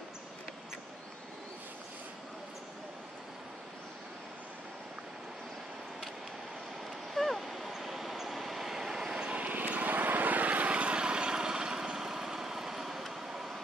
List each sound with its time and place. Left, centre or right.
7.2 s vehicle: centre
9.3 s vehicle: right; by 13.5 s centre